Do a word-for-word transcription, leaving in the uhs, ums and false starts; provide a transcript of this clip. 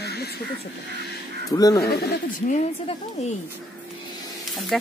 এগুলো ছোট ছোট। তুলে না। দেখো দেখো ঝিঙে হয়েছে, দেখো এই। আর।